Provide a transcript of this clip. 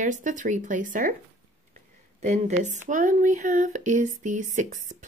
There's the 3 placer. Then this one we have is the 6